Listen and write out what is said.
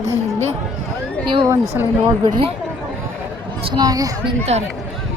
ಇಲ್ಲಿ ನೀವು ಒಂದ್ಸಲ ನೋಡಿಬಿಡ್ರಿ, ಚೆನ್ನಾಗಿ ನಿಂತಾರೆ.